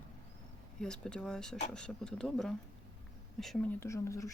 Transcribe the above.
Я сподіваюся, що все буде добре. А ще мені дуже незручно.